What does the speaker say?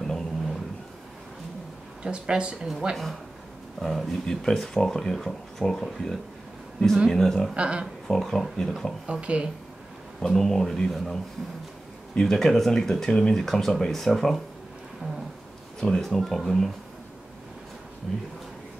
No more already. Just press and wipe. You press 4 o'clock, 8 o'clock, 4 o'clock here. This is anus, 4 o'clock, 8 o'clock. Okay. But no more already now. If the cat doesn't lick the tail, it means it comes up by itself. Oh. So there's no problem.